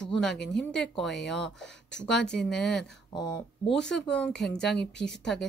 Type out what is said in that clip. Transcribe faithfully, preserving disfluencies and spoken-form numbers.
구분하기는 힘들 거예요. 두 가지는 어, 모습은 굉장히 비슷하게.